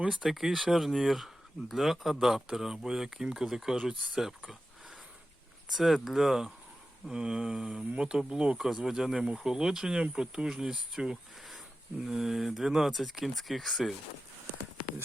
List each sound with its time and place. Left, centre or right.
0.0 s speech: centre
5.7 s speech: centre